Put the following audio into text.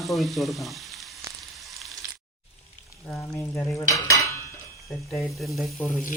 ഒഴിച്ചു കൊടുക്കണം. മീൻ കറി ഇവിടെ സെറ്റായിട്ടുണ്ട്, കുറുകി.